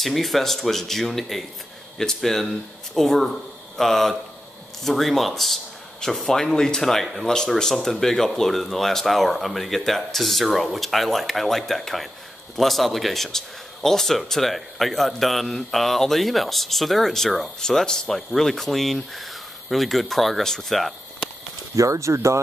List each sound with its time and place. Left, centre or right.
0.0 s speech: centre
21.7 s speech: right